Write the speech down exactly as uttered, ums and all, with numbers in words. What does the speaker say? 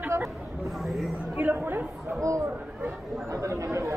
¿Y lo juras?